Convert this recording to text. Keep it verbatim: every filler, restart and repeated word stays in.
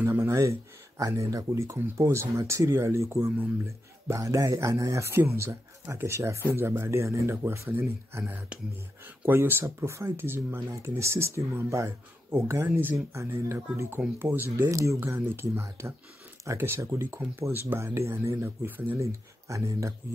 Na maana yeye anaenda kudecompose material aliyokuwemo mle, baadaye anayafyonza. Akishayafyonza baadaye anaenda kuyafanya nini? Anayatumia. Kwa hiyo saprophytism maana yake ni system ambayo organism anaenda kudecompose dead organic matter, akisha kudecompose baadaye anaenda kuifanya nini? Anaenda.